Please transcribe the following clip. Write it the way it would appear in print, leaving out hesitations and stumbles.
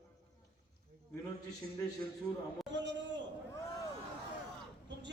विनोदजी शिंदे शेलसूर, अमोल. तुमची.